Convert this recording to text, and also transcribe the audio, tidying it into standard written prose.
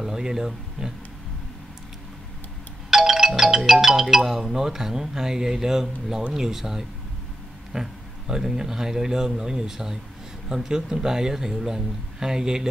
Lỗi dây đơn nha. Rồi bây giờ chúng ta đi vào nối thẳng hai dây đơn lỗi nhiều sợi. Lỗi đơn là hai dây đơn lỗi nhiều sợi. Hôm trước chúng ta giới thiệu là hai dây đơn.